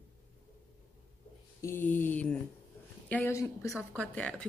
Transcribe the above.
E aí o pessoal ficou até.